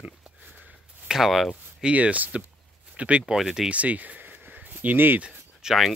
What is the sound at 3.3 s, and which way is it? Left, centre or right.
Speech, centre.